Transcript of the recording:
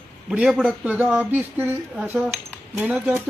बढ़िया प्रोडक्ट लगा। आप भी इसके लिए ऐसा लेना चाहते।